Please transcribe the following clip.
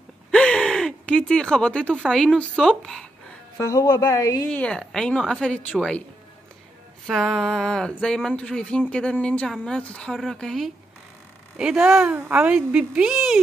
كيتي خبطته في عينه الصبح، فهو بقى إيه عينه قفلت شوية. فزي ما انتوا شايفين كده النينجا عماله تتحرك اهي. إيه ده، عملت بيبي.